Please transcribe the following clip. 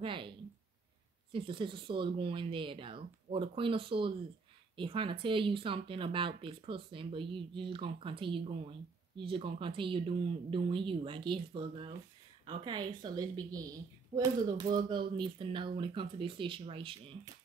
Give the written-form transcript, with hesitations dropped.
Okay. Since the Six of Swords going there, though. Or the Queen of Swords is trying to tell you something about this person, but you just gonna continue going. You just gonna continue doing you, I guess, Virgo. Okay, so let's begin. What else do the Virgo needs to know when it comes to this situation?